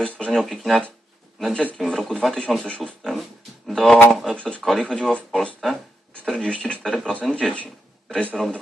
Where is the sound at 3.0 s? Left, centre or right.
Centre.